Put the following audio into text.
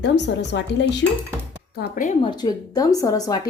એકદમ સરસ વાટી લઈશું. તો આપણે મરચું એકદમ સરસ વાટી.